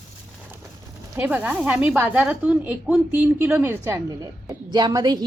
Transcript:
हे बघा, ह्या मी बाजारातून एकूण 3 किलो मिरच्या आणलेल्या आहेत, ज्यामध्ये ही.